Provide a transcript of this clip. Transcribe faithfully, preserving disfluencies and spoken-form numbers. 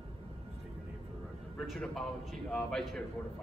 State your name for the record. Richard Apollo, Chief, uh, Vice Chair of the Board of Finance.